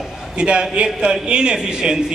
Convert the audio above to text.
कित्याक एक तर इनएफिशियन्सी.